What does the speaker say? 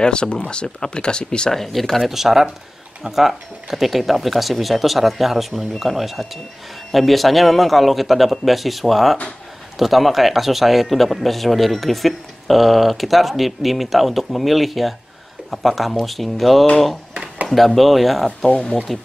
Sebelum masuk aplikasi visa ya. Jadi karena itu syarat, maka ketika kita aplikasi visa itu syaratnya harus menunjukkan OSHC. Nah, biasanya memang kalau kita dapat beasiswa, terutama kayak kasus saya itu dapat beasiswa dari Griffith, kita harus diminta untuk memilih ya, apakah mau single, double ya, atau multiple.